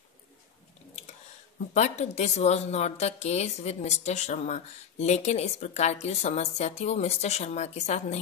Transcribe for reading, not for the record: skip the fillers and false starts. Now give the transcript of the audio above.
But this was not the case with Mister Sharma. लेकिन इस प्रकार की जो समस्या थी वो मिस्टर शर्मा के साथ नहीं।